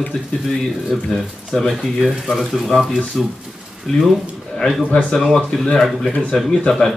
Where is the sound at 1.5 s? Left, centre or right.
Centre.